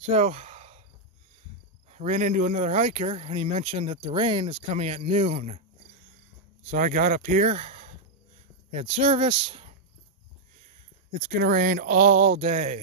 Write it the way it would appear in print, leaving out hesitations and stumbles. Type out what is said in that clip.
So I ran into another hiker and he mentioned that the rain is coming at noon. So I got up here, had service. It's gonna rain all day.